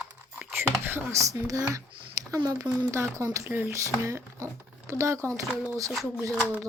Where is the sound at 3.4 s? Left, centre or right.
Right.